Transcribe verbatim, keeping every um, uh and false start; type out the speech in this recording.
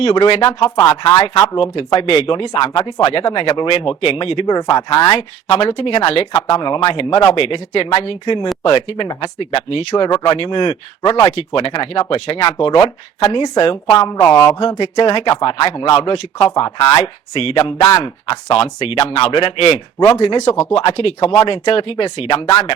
อยู่บริเวณด้านท็อปฝาท้ายครับรวมถึงไฟเบรกดวงที่ สาม ครับที่ฟอร์ดย้ายตำแหน่งจากบริเวณหัวเก๋งมาอยู่ที่บริเวณฝาท้ายทำให้รถที่มีขนาดเล็กขับตามหลังเรามาเห็นเมื่อเราเบรกได้ชัดเจนมากยิ่งขึ้นมือเปิดที่เป็นแบบพลาสติกแบบนี้ช่วยลดรอยนิ้วมือลดรอยขีดข่วนในขณะที่เราเปิดใช้งานตัวรถคันนี้เสริมความหล่อเพิ่ม texture ให้กับฝาท้ายของเราด้วยชุดครอบฝาท้าย สีดำด้าน อักษรสีดำเงาด้วยนั่นเอง รวมถึงในส่วนของตัวอะคริลิกคำว่า Ranger ที่เป็นสีดำด้านแบบ